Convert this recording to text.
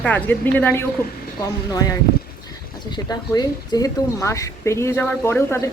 আজকের দিনে দাঁড়িয়েও খুব কম নয় আর কি। আচ্ছা, সেটা হয়ে যেহেতু মাস পেরিয়ে যাওয়ার পরেও তাদের।